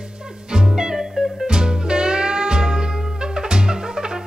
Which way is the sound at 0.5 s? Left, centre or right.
Centre.